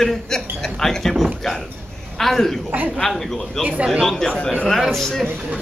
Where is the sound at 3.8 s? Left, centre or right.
Centre.